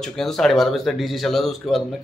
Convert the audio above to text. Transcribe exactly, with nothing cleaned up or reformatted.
चुके हैं, तो साढ़े बारह बजे तक डीजे चला था, उसके बाद हमने।